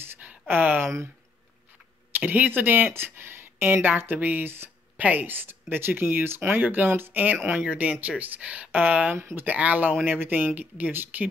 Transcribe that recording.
Adhesiodent and Dr. B's paste that you can use on your gums and on your dentures. With the aloe and everything, keeps